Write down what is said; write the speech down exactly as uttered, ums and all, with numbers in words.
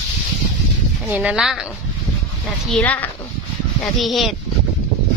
อันนี้นะล่าง นาทีล่าง นาทีเฮ็ด